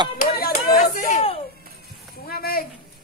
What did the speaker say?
Gloria a Dios. Un amén.